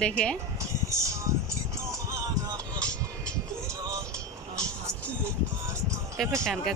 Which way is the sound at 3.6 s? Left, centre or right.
Right.